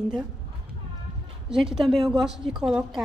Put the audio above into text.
Gente, também eu gosto de colocar.